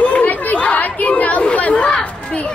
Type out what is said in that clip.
I think I can now.